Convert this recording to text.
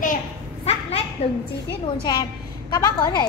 Đẹp, sắc nét từng chi tiết luôn cho em. Các bác có thể.